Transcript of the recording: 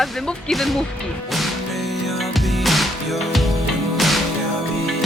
Wymówki, wymówki.